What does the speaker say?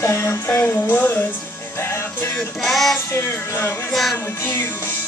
Down through the woods and out to the pasture, as long as I'm with you.